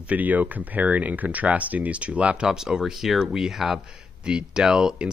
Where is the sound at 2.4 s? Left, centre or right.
Centre.